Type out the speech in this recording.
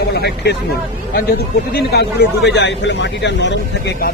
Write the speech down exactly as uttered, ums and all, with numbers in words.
বলা হয় ঠেসমূল, কারণ যেহেতু প্রতিদিন গাছগুলো ডুবে যায়, ফলে মাটিটা নরম থাকে। গাছ।